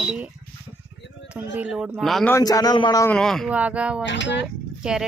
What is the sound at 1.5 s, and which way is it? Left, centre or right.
Speech, centre.